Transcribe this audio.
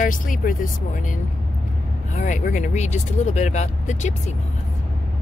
Our sleeper this morning. All right, we're going to read just a little bit about the gypsy moth.